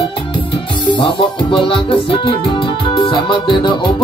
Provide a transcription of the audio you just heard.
මම ඔබ ළඟ සිටිමි සෑම දින ඔබ.